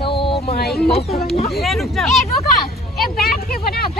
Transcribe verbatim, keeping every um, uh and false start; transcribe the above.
Oh my God. ए रुक जा, ए रुका, ए बैठ के बना।